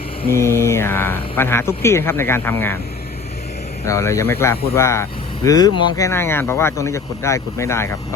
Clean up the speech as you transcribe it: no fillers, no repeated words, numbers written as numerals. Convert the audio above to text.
มีปัญหาทุกที่นะครับในการทำงาน เราเลยยังไม่กล้าพูดว่า หรือมองแค่หน้างานบอกว่าตรงนี้จะขุดได้ขุดไม่ได้ครับ